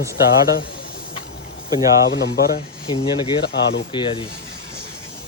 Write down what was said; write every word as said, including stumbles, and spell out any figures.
Start, Punjab number, engine gear all okay آ جی۔